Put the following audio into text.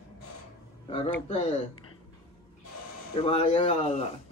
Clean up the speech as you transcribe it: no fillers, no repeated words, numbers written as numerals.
Garrote. Que vaya.